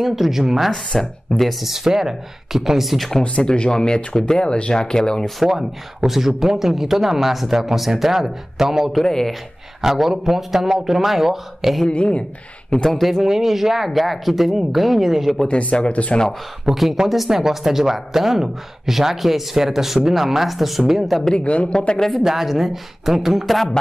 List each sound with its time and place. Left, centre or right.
0.0 s speech: centre
0.9 s a man's voice: centre
3.3 s speech: left
5.4 s speech: centre
8.9 s a man's voice: centre
9.8 s speech: centre
11.9 s speech: left
12.9 s speech: centre
15.4 s speech: left
16.6 s speech: centre
21.5 s speech: left
21.7 s a man's voice: centre
22.2 s speech: centre